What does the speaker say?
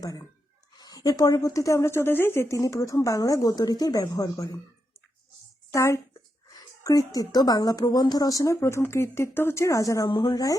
পারেন। এর পরবর্তীতে আমরা চলে যাই যে তিনি প্রথম বাংলা গদ্যরীতির ব্যবহার করেন। তার কৃতিত্ব, বাংলা প্রবন্ধ রচনার প্রথম কৃতিত্ব হচ্ছে রাজা রামমোহন রায়ের।